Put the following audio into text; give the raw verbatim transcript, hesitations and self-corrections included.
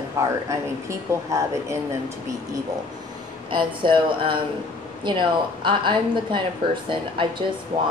Heart. I mean, people have it in them to be evil. And so, um, you know, I, I'm the kind of person, I just want